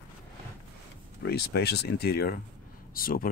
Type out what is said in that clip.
Pretty spacious interior, super